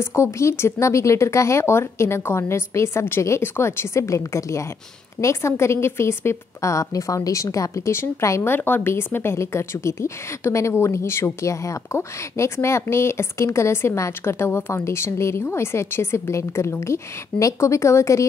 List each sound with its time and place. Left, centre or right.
0.0 s a woman's voice: left
8.5 s a woman's voice: left